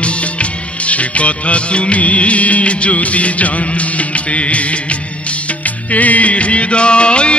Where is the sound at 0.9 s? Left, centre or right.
Left.